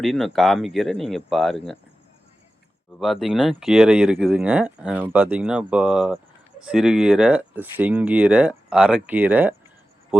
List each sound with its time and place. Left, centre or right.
0.0 s speech: centre
3.0 s speech: centre